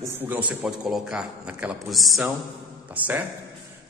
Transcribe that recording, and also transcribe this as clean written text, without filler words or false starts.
O fogão você pode colocar naquela posição, tá certo?